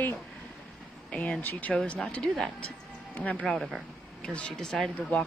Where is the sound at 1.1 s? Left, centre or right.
Centre.